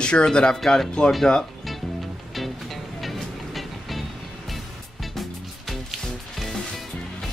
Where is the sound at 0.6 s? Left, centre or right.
Centre.